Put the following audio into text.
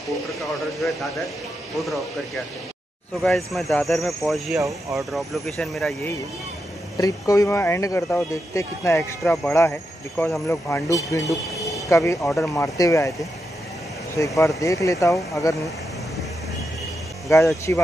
Porter का order जो है दादर, वो ड्रॉप करके आते हैं। तो गाइस मैं दादर में पहुंच गया हूँ और ड्रॉप लोकेशन मेरा यही है। ट्रिप को भी मैं एंड करता हूँ, देखते हैं कितना एक्स्ट्रा बड़ा है, because हम लोग भांडुप भिंडुप का भी ऑर्डर मारते हुए आए थे। तो एक बार देख लेता हूँ, अगर गाइस अच्छी बात।